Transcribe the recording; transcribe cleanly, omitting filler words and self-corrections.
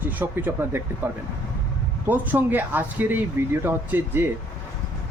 সব কিছু আপনারা দেখতে পারবেন। তোর সঙ্গে আজকের এই ভিডিওটা হচ্ছে যে